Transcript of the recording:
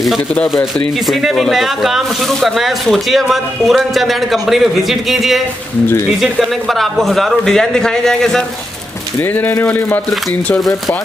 कितना बेहतरीन। किसी ने भी नया काम शुरू करना है, सोचिए मत, पूरन चंद एंड कंपनी में विजिट कीजिए। विजिट करने के बाद आपको हजारों डिजाइन दिखाए जाएंगे सर। रेंज रहने वाली मात्र 300 रुपये।